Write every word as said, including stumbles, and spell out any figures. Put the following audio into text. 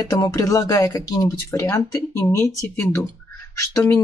Поэтому, предлагая какие-нибудь варианты, имейте в виду, что меня.